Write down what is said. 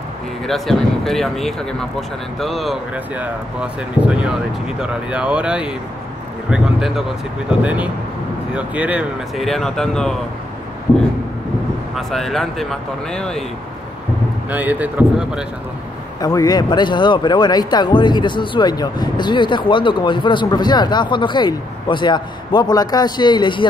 Y gracias a mi mujer y a mi hija que me apoyan en todo, gracias puedo hacer mi sueño de chiquito realidad ahora y re contento con Circuito Tenis. Si Dios quiere, me seguiré anotando más adelante, más torneos y este trofeo es para ellas dos. Está muy bien, para ellas dos, pero bueno, ahí está, como dijiste, es un sueño. Es un sueño que estás jugando como si fueras un profesional, estabas jugando Hale. O sea, vos vas por la calle y le decís